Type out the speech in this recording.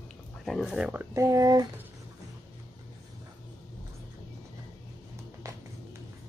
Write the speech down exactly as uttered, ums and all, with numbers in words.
Put another one there.